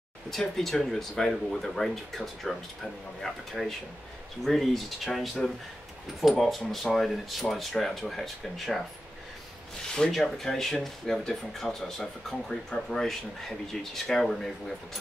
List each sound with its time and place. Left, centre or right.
0.6 s speech: centre
9.8 s speech: centre